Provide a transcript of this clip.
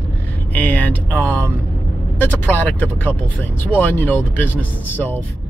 And that's a product of a couple things. One, you know, the business itself.